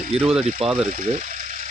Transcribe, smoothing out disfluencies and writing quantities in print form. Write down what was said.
20 அடி பாதை இருக்குது.